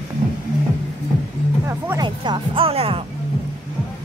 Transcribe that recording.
Oh, Fortnite stuff. Oh no.